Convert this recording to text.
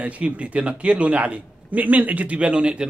شيء تنكير لوني عليه. مين اجت بباله؟